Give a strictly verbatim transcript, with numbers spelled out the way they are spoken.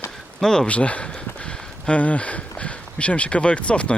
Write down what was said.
No dobrze. E, musiałem się kawałek cofnąć.